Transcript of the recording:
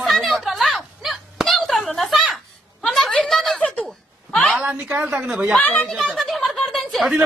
नशा नहीं उतरल, नहीं उतरल नशा, हमरा चिन्ह नहीं छै तू। माला निकाल तक ने भैया, माला निकाल दे हमर गर्दन से। कथी?